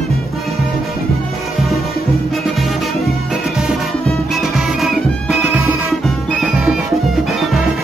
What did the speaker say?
(no speech)